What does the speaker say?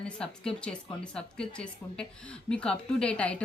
Subscribe చేసుకోండి. Subscribe చేసుకుంటే మీకు up to date item.